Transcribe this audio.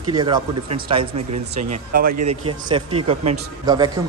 के लिए अगर आपको डिफरेंट स्टाइल्स में ग्रिल्स चाहिए। अलावा ये देखिए safety equipments, the vacuum.